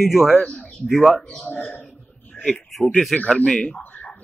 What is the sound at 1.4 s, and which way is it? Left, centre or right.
Speech, left.